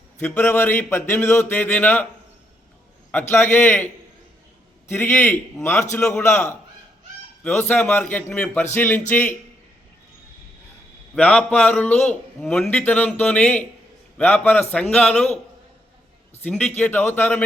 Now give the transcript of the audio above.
ఫిబ్రవరి 18వ తేదీన, అట్లాగే తిరిగి మార్చిలో కూడా వ్యవసాయ మార్కెట్ని మేము పరిశీలించి వ్యాపారులు మొండితనంతో వ్యాపార సంఘాలు సిండికేట్ అవతారం.